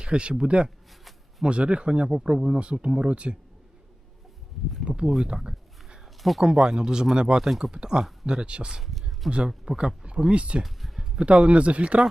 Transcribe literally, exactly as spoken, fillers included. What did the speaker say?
Хай ще буде. Може, рихлення попробую в наступному році. По плугу і так. По комбайну дуже мене багатенько питали. А, до речі, зараз вже поки по місці. Питали мене за фільтра.